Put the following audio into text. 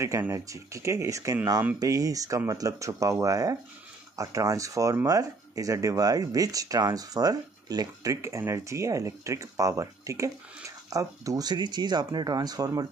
Energy, ठीक है। इसके नाम पे ही इसका मतलब छुपा हुआ है। A transformer is a device which transfer electric energy या इलेक्ट्रिक पावर, ठीक है। अब दूसरी चीज़, आपने ट्रांसफार्मर।